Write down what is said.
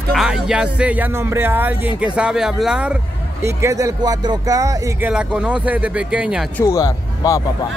Ah, ya sé, ya nombré a alguien que sabe hablar y que es del 4K y que la conoce desde pequeña. Sugar. Va, papá.